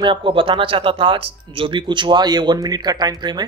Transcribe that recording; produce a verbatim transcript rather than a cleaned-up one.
मैं आपको बताना चाहता था आज जो भी कुछ हुआ, ये वन मिनट का टाइम फ्रेम है।